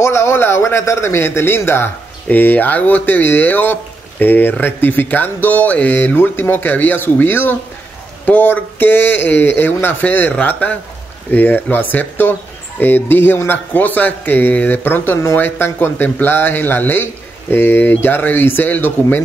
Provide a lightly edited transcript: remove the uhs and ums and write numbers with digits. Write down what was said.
Hola, hola, buenas tardes, mi gente linda. Hago este video rectificando el último que había subido porque es una fe de rata, lo acepto. Dije unas cosas que de pronto no están contempladas en la ley. Ya revisé el documento.